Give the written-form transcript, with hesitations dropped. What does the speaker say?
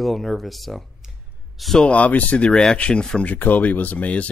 A little nervous. So obviously the reaction from Jacolby was amazing.